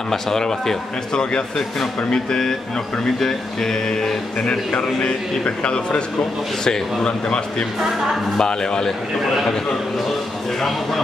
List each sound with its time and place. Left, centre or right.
0.1 s speech: centre
3.2 s speech: centre
4.4 s a man's voice: left
6.6 s a man's voice: left